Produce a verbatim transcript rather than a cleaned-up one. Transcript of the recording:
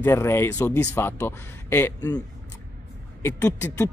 Riterrei soddisfatto e, e tutti, tutti.